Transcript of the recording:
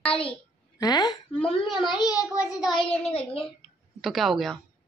हैं? मम्मी हमारी 1 बजे दवाई लेने गई है। तो क्या हो गया?